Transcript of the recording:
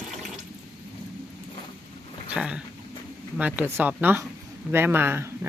ค่ะ มาตรวจสอบเนาะแวะมา